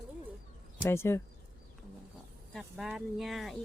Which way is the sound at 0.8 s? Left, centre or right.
Centre.